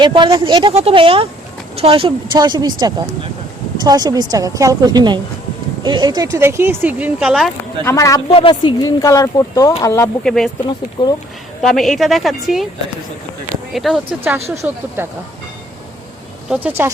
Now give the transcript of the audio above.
এরপর দেখ, এটা কত ভাইয়া? 620 টাকা, 620 টাকা, খেয়াল করি নাই। এটা একটু দেখি, sea green colour. আমার আব্বু আবার sea green colour পরতো, আল্লাহ আব্বুকে বেহেশত নসিব করুক। তো আমি এটা দেখাচ্ছি, এটা হচ্ছে 470 টাকা। এটা হচ্ছে।